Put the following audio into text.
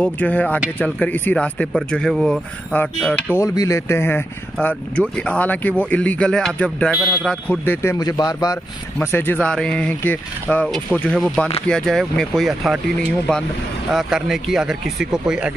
लोग जो है आगे चलकर इसी रास्ते पर जो है वो टोल भी लेते हैं, जो हालांकि वो इलीगल है। अब जब ड्राइवर हजरात खुद देते हैं, मुझे बार बार मैसेजेस आ रहे हैं कि उसको जो है वो बंद किया जाए। मैं कोई अथॉरिटी नहीं हूँ बंद करने की। अगर किसी को कोई